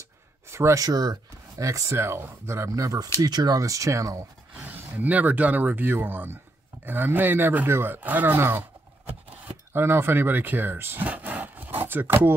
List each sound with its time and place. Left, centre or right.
0.5 s a sound: right
0.7 s speech: right
1.6 s speech: right
3.2 s speech: right
4.6 s speech: right